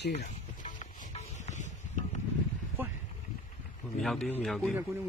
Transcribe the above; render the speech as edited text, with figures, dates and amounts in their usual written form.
မရောက်သေးဘူး မရောက်သေးဘူး။